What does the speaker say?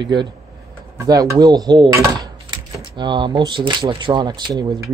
Good. That will hold most of this electronics anyway. The